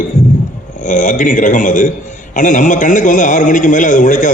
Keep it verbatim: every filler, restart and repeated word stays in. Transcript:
அஹ், அக்னி கிரகம் அது. ஆனால் நம்ம கண்ணுக்கு வந்து ஆறு மணிக்கு மேலே அது உழைக்காத.